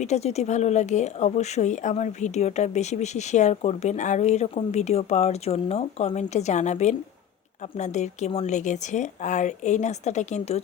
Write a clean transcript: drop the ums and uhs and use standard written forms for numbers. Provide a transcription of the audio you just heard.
এটা যদি ভালো লাগে অবশ্যই আমার ভিডিওটা বেশি বেশি শেয়ার করবেন। আরও এরকম ভিডিও পাওয়ার জন্য কমেন্টে জানাবেন আপনাদের কেমন লেগেছে। আর এই নাস্তাটা কিন্তু